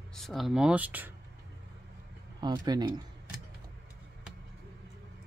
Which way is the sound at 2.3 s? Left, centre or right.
Centre.